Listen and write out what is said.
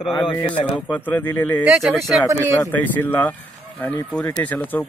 आम्ही सर्व पत्र दिलेले कलेक्टर ऑफिसला, तहसीलला आणि पोलीस स्टेशनला चौक.